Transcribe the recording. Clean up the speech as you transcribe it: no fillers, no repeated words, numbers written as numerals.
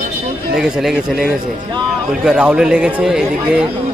লেগেছে লেগেছে লেগেছে, গোলকিপার রাহুলের লেগেছে। এদিকে।